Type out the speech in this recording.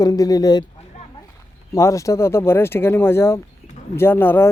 करून दिलेले आहेत. महाराष्ट्रात आता बऱ्याच ठिकाणी माझ्या ज्या नारळ.